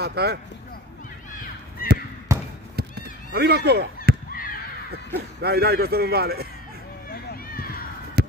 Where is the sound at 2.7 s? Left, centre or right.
Right.